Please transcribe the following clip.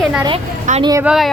घेणार आहे. आणि हे बघा.